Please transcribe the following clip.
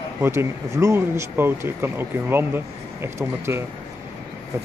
Wordt in vloeren gespoten, kan ook in wanden. Echt om het